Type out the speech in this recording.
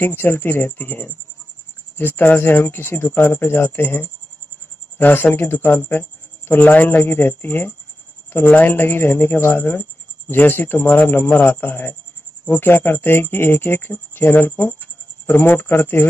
चलती रहती है। जिस तरह से हम किसी दुकान पे जाते हैं, राशन की दुकान पे, तो लाइन लगी रहती है। तो लाइन लगी रहने के बाद में जैसे ही तुम्हारा नंबर आता है, वो क्या करते हैं कि एक एक चैनल को प्रमोट करते हुए।